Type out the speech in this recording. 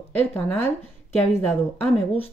El canal, que habéis dado a me gusta.